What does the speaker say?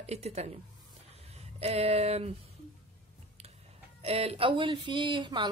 التيتانيوم. الأول في معلومة.